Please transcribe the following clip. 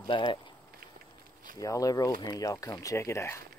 Back. Y'all ever over here, y'all come check it out.